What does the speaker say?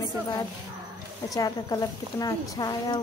के बाद अचार का कलर कितना अच्छा आया।